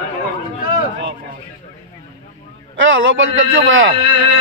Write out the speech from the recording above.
એ hello બંધ કરજો ભયા.